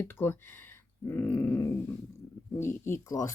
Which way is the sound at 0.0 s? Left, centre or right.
Left.